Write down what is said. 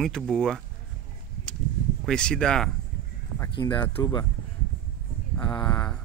Muito boa, conhecida aqui em Indaiatuba, a